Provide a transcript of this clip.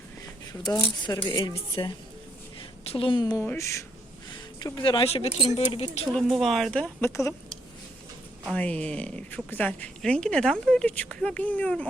Şurada sarı bir elbise. Tulummuş. Çok güzel, Ayşe Betül'ün böyle bir tulumu vardı. Bakalım. Ay çok güzel. Rengi neden böyle çıkıyor bilmiyorum.